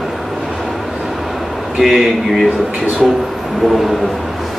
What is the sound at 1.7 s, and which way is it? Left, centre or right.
Speech, centre.